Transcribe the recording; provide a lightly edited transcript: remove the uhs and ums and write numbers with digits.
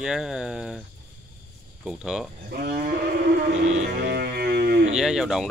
Giá cụ thể thì giá dao động.